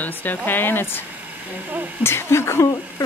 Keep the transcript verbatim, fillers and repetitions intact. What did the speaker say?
Okay, and it's difficult for